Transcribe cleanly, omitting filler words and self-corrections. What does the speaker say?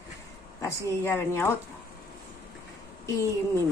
Casi ya venía otro. Y mi